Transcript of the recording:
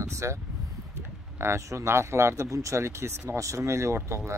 Ayniqsa shu narxlarni bunchalik keskin oshirmaylik, o'rtoqlar.